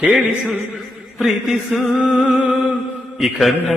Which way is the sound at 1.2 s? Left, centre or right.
Centre.